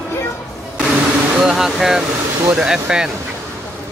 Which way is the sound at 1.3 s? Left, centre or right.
Centre.